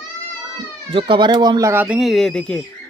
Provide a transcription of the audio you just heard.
जो कवर है वो हम लगा देंगे। ये देखिए।